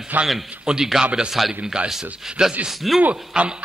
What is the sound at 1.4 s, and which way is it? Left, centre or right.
Speech, centre.